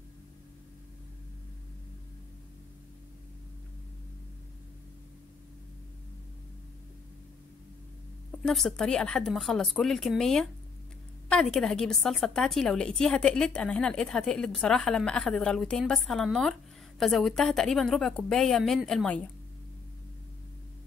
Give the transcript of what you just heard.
وبنفس الطريقة لحد ما اخلص كل الكمية. بعد كده هجيب الصلصة بتاعتي، لو لقيتيها تقلت، أنا هنا لقيتها تقلت بصراحة لما اخدت غلوتين بس على النار، فزودتها تقريبا ربع كوباية من المية.